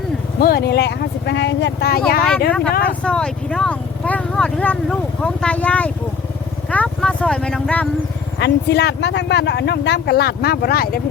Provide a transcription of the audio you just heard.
เมื่อนี่แหละเฮาสิไปให้เฮือนตายายเด้อพี่น้อง ไปซอยพี่น้องไปฮอดเฮือนลูกของตายายผู้ ครับมาซอยแม่น้องดำ อันสิลาดมาทางบ้านน้องดำก็ลาดมาบ่ได้เด้อพี่